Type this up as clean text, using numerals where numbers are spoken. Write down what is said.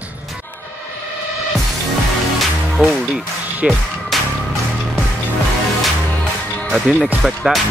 Holy shit. I didn't expect that.